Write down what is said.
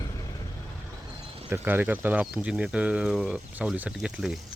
तर कार्यकर्त्यांना आपण जे नेट सावलीसाठी घेतलं आहे.